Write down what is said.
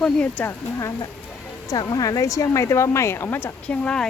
คนเฮ็ดจากมหาลัยเชียงใหม่แต่ว่าไม้เอามาจากเชียงราย